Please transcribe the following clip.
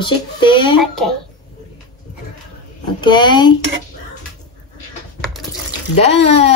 Forsiktig. Ok. Ok. Done!